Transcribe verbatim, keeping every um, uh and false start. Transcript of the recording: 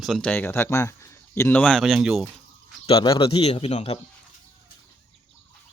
สนใจก็ทักมาอินโนวาก็ยังอยู่ จอดไว้คนละที่ครับพี่น้องครับ